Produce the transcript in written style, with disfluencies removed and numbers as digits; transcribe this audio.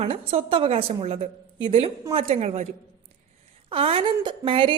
സ്വത്തവകാശമുള്ളത്. ഇതിലും മാറ്റങ്ങൾ വരും. ആനന്ദ് മാരേജ്.